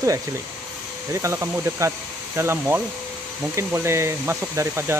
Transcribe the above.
Actually. Jadi kalau kamu dekat dalam mall, mungkin boleh masuk daripada